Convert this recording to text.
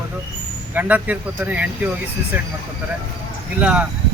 ಗಂಡ ತೀರ್ಕೋತಾರೆ, ಹೆಂಡತಿ ಹೋಗಿ ಸೂಸೈಡ್ ಮಾಡ್ಕೋತಾರೆ, ಇಲ್ಲ.